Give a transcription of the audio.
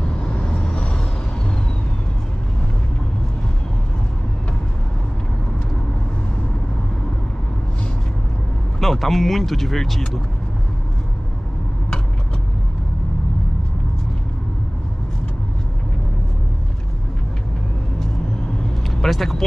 Não, tá muito divertido. Parece até que o